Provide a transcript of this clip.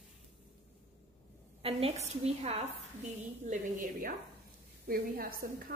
And next we have the living area where we have some